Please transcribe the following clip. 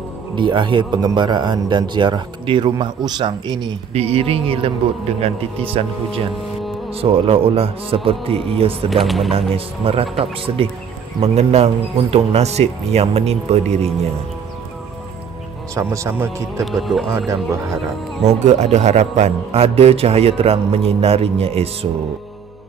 Di akhir pengembaraan dan ziarah di rumah usang ini diiringi lembut dengan titisan hujan, seolah-olah seperti ia sedang menangis, meratap sedih, mengenang untung nasib yang menimpa dirinya. Sama-sama kita berdoa dan berharap moga ada harapan, ada cahaya terang menyinarinya esok.